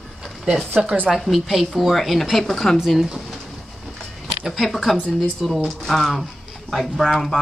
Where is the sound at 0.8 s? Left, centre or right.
Right.